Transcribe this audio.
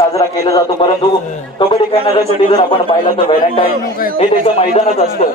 साजरा केला जातो, परंतु कबड्डी खेळणाऱ्यासाठी जर आपण पाहिलं तर व्हॅलेंटाईन हे त्याचं मैदानच असतं.